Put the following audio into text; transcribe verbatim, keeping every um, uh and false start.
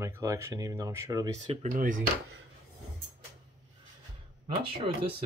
My collection, even though I'm sure it'll be super noisy. I'm not sure what this